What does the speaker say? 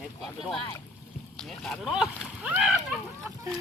ขาดไปเนาะ ขาดไปเนาะ